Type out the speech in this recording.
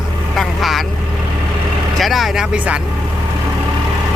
ตั้งฐาน ใช้ได้นะครับพี่สัน